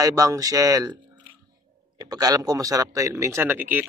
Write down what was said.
Ibang shell. Eh, pagka alam ko masarap to eh. Minsan nakikita.